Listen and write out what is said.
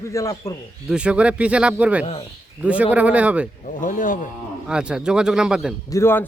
পিসে লাভ করবো। 200 করে পিসে লাভ করবেন? হ্যাঁ। 200 করে হলে হবে? হলে হবে। আচ্ছা, যোগাযোগ নাম্বার দেন। 01।